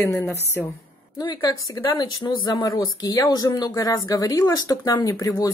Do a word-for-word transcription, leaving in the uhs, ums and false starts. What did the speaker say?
На все. Ну и, как всегда, начну с заморозки. Я уже много раз говорила, что к нам не привозят.